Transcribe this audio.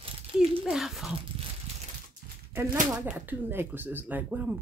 He left them. And now I got two necklaces. Like, what I'm